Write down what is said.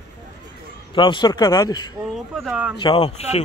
Profesorka, radiš? O, pa da. Ćao.